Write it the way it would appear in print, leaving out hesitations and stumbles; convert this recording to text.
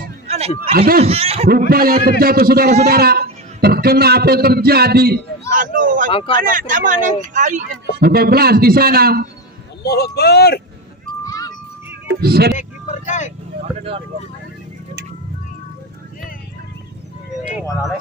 Aduh, rupanya terjatuh saudara-saudara. Terkena apa yang terjadi? 14 di sana. Allahu Akbar.